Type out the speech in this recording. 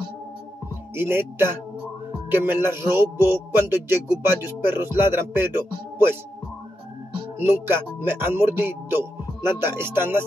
Y neta, que me las robo. Cuando llego varios perros ladran, pero pues nunca me han mordido. Nada están.